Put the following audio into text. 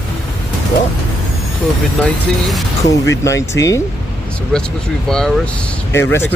What? COVID-19. COVID-19. It's a respiratory virus. A respiratory